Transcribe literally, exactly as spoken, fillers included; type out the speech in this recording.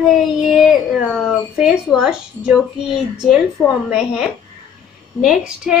है ये face wash जो कि जेल फॉर्म में है। नेक्स्ट है।